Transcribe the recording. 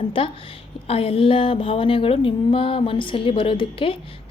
ಅಂತ ಆ ಎಲ್ಲ ಭಾವನೆಗಳು ನಿಮ್ಮ ಮನಸ್ಸಲ್ಲಿ ಬರೋದಕ್ಕೆ.